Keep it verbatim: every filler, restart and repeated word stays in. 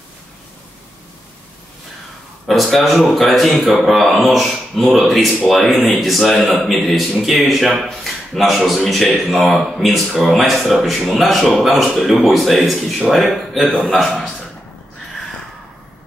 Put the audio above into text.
Расскажу коротенько про нож Нура три с половиной дизайна Дмитрия Сенкевича, нашего замечательного минского мастера. Почему нашего? Потому что любой советский человек — это наш мастер.